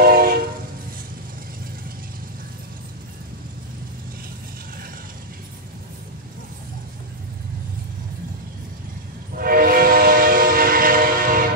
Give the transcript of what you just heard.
(no speech)